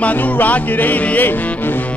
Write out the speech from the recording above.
My new Rocket 88.